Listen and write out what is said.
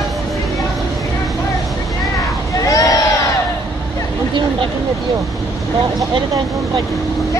Tiene un ranking metido. O sea, él está dentro de un ranking.